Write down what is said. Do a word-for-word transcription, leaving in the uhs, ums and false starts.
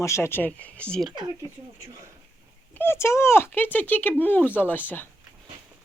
Сумасшедша, як зірка. Я за кицю мовчу. Киця, ох, киця тільки б мурзалася.